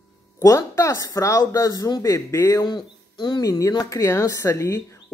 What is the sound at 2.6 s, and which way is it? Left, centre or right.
Speech, left.